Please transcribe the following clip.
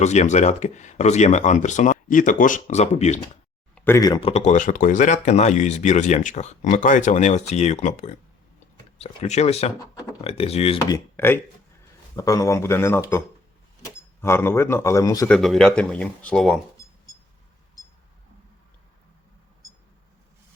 Роз'єм зарядки, роз'єми Андерсона і також запобіжник. Перевіримо протоколи швидкої зарядки на USB роз'ємчиках. Вмикаються вони ось цією кнопкою. Все, включилися. Давайте з USB-A. Напевно, вам буде не надто гарно видно, але мусите довіряти моїм словам.